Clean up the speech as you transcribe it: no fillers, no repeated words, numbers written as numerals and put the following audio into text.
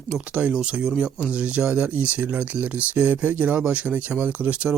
Nokta dahil olsa yorum yapmanızı rica eder, iyi seyirler dileriz. CHP Genel Başkanı Kemal Kılıçdaroğlu.